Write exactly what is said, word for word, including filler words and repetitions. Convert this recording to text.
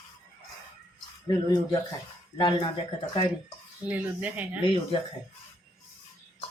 લીલું લીલું દેખાય, લાલ ના દેખાય તો કાંઈ નહીં. લીલું દેખાય. લીલું દેખાય.